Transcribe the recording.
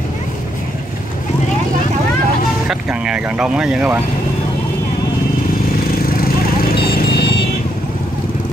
Khách càng ngày càng đông á nha các bạn.